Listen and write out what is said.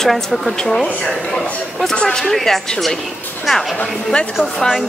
Transfer control was quite smooth actually. Now, let's go find